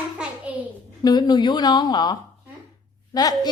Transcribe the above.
ใส่เอง หนูยุน้องเหรอ ฮะ และ